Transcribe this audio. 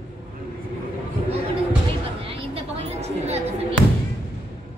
ஒவ்வொன்றுக்கும் புகை பாருங்க. இந்த புகையும் சின்னதாக இருக்கு சாமி.